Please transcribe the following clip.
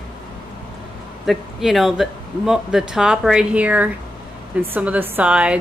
The top right here and some of the sides.